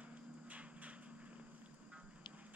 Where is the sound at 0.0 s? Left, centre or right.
Right.